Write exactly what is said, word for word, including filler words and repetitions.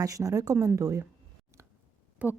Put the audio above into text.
Рекомендую.